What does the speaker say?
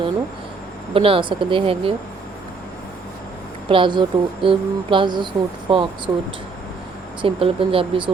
نوں بنا سکدے ہیگے ہو۔ Palazzo suit, frock suit, simple Punjabi suit.